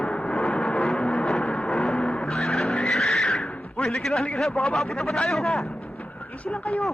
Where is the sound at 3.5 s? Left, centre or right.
Left.